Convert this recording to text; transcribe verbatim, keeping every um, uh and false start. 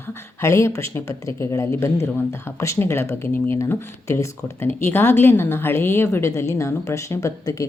ಹಳೆಯ ಪ್ರಶ್ನೆ ಪತ್ರಿಕೆಗಳಲ್ಲಿ ಬಂದಿರುವಂತಹ ಪ್ರಶ್ನೆಗಳ ಬಗ್ಗೆ ನಿಮಗೆ ನಾನು ತಿಳಿಸ್ಕೊಡ್ತೇನೆ. ಈಗಾಗಲೇ ನನ್ನ ಹಳೆಯ ವಿಡಿಯೋದಲ್ಲಿ ನಾನು ಪ್ರಶ್ನೆ ಪತ್ರಿಕೆ.